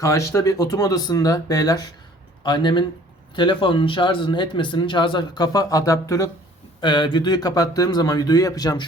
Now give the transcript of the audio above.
Karşıda bir oturma odasında beyler annemin telefonunun şarjını etmesinin şarja kafa adaptörü, videoyu kapattığım zaman videoyu yapacağım.